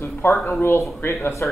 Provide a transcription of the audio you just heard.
Partner rules will create the necessary.